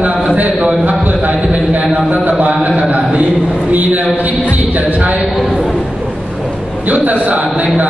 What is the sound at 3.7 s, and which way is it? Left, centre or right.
A man's voice, right.